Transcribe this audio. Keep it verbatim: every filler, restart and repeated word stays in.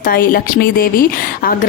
Lakshmidevi ఆగ్రహ.